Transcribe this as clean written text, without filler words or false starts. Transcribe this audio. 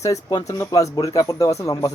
Size 55 plus বডির কাপড় দেওয়া আছে, লম্বা।